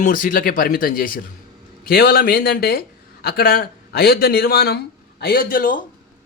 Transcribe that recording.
3 సీట్లకే పరిమితం చేసిర్రు. కేవలం ఏంటంటే అక్కడ అయోధ్య నిర్మాణం, అయోధ్యలో.